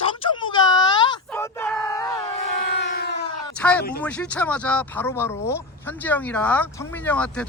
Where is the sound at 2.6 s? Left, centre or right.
Left.